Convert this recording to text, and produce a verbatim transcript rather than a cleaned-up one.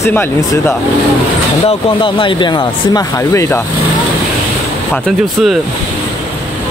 是卖零食的，等到逛到那一边啊，是卖海味的，反正就是。